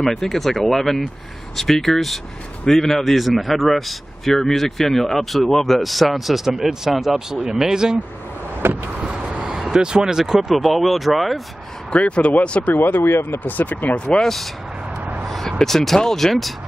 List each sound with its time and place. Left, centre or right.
0.0 s a man's voice: centre
8.6 s vehicle: right
9.0 s vehicle: centre
10.5 s a man's voice: centre
11.9 s speech: left
12.7 s speech: left
13.4 s speech: left
13.9 s speech: left
14.2 s a man's voice: centre
15.2 s vehicle: centre
15.6 s a man's voice: centre